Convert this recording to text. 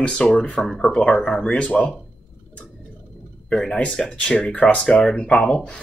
Sword from Purpleheart Armory as well. Very nice. Got the cherry crossguard and pommel.